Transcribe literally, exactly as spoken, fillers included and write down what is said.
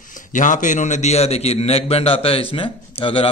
यहाँ पे इन्होंने दिया है, देखिए नेक बैंड आता है इसमें, अगर आप।